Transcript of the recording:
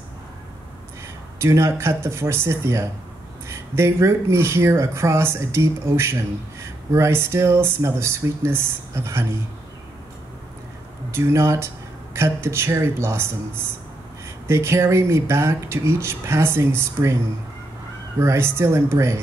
Do not cut the forsythia. They root me here across a deep ocean where I still smell the sweetness of honey. Do not cut the cherry blossoms. They carry me back to each passing spring where I still embrace.